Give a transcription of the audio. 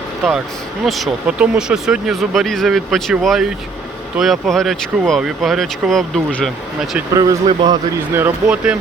Так, ну що, по тому, що сьогодні зуборізи відпочивають, то я погарячкував і погарячкував дуже. Значить, привезли багато різної роботи.